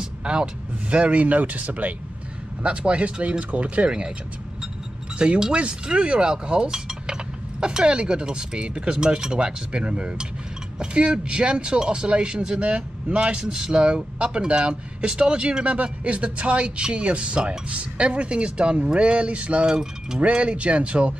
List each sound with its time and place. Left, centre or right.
0.0 s speech: right
2.6 s speech: right
5.5 s speech: right
19.7 s mechanisms: centre
20.2 s speech: right